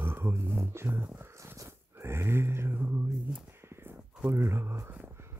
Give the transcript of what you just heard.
혼자 외로이 홀로.